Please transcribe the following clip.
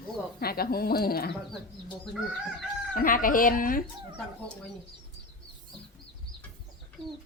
หากะหูมืออะ มันหากะเห็น ตั้งโคกไว้นี่